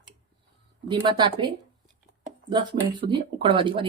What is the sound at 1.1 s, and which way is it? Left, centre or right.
Speech, centre.